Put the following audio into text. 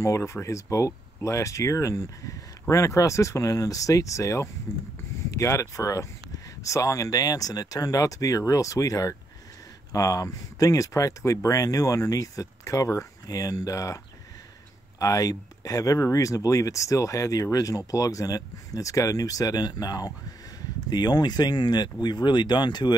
Motor for his boat last year and ran across this one in an estate sale. Got it for a song and dance, and it turned out to be a real sweetheart. Thing is practically brand new underneath the cover, and I have every reason to believe it still had the original plugs in it. It's got a new set in it now. The only thing that we've really done to